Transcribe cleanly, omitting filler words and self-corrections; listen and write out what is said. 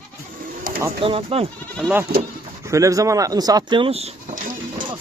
Atlan atlan. Allah. Şöyle bir zaman nasıl atlıyorsunuz?